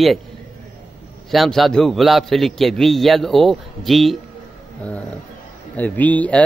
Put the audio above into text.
श्याम साधु blog से लिख के VLOG।